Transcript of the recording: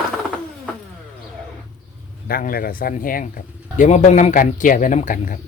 ดังแล้วก็สั่นแห้งครับ เดี๋ยวมาเบิ่งน้ำกันแก่ไปน้ำกันครับ